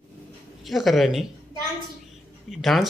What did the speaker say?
क्या कर रहा है? नहीं, डांस।